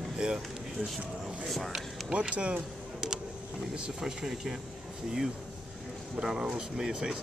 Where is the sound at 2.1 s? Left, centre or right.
Right.